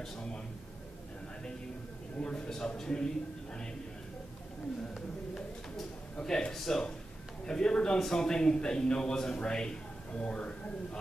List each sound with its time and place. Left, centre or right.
0.0 s a man's voice: centre
2.1 s a man's voice: centre
6.2 s a man's voice: centre